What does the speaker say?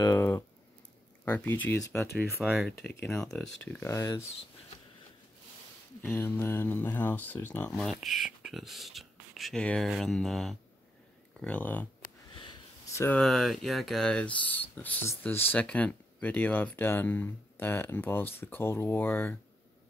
So RPG is about to be fired, taking out those two guys. And then in the house there's not much, just chair and the gorilla. So yeah guys, this is the second video I've done that involves the Cold War.